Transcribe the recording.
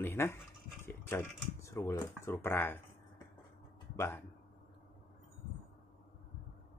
នេះណាជាចុចស្រួលស្រួលប្រើបាទ។